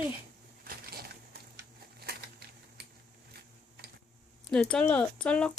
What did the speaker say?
네, 잘랐고.